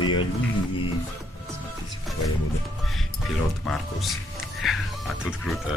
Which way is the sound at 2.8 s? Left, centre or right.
Centre.